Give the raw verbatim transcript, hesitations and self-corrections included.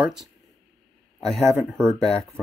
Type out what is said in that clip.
I haven't heard back from.